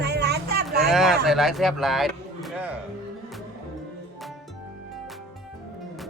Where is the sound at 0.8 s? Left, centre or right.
Centre.